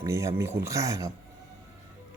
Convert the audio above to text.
นี้ครับมีคุณค่าครับ